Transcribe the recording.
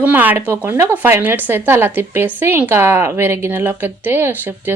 మాడిపోకుండా ఒక 5 మినిట్స్ అయితే అలా తిప్పేసి ఇంకా వేరే గిన్నెలోకి అయితే షిఫ్ట్.